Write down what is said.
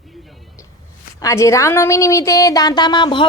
આજે રામનવમી નિમિત્તે દાંતામાં ભવ્ય.